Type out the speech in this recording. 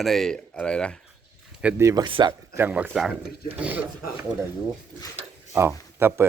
ในอะไรนะ เฮ็ดดีบักสักจังบักสัง โอ้ได้อยู่ อ้าวถ้าเปิด